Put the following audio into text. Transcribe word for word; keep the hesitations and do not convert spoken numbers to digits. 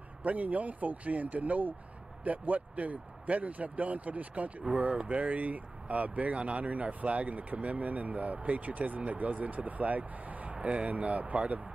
Bringing young folks in to know that what the veterans have done for this country. We're very uh, big on honoring our flag and the commitment and the patriotism that goes into the flag. And uh, part of